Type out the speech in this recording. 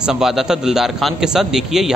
संवाददाता दिलदार खान के साथ देखिए।